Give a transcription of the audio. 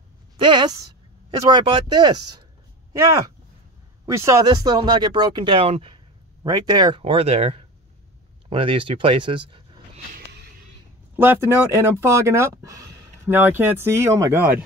This is where I bought this. Yeah, we saw this little nugget broken down right there or there. One of these two places. Left a note and I'm fogging up. Now I can't see. Oh my God.